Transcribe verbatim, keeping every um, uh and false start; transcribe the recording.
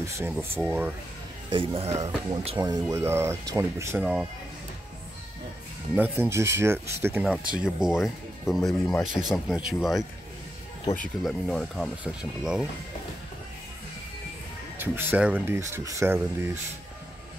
We've seen before, eight and a half, one twenty with uh twenty percent off. Nothing just yet sticking out to your boy, but maybe you might see something that you like. Of course, you can let me know in the comment section below. two seventies, two seventies.